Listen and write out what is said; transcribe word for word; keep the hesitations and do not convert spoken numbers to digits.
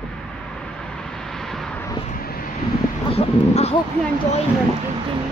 I, ho I hope you're enjoying them.